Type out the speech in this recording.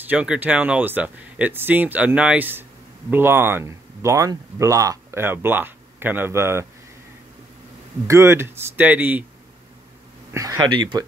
Junkertown, all this stuff. It seems a nice blonde, blah, kind of a good, steady, how do you put?